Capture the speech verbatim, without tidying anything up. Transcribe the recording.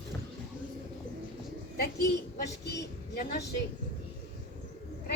Такий важкий для нашої.